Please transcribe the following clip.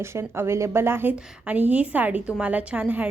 Available आहेत आणि ही साडी तुम्हाला छान.